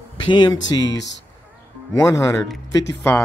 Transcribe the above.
PMT's 155